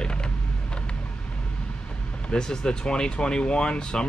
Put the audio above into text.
This is the 2021 Summer